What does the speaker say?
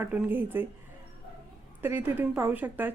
वाटून घ्यायचे. तर इथे तुम्ही पाहू शकता.